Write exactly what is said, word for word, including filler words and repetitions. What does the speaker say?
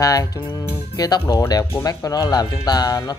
Hai, chúng cái tốc độ đẹp của mắt của nó làm chúng ta nó.